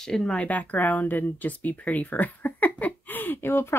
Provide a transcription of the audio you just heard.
In my background and just be pretty forever. It will probably.